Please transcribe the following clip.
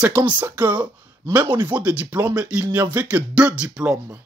C'est comme ça que même au niveau des diplômes, il n'y avait que deux diplômes.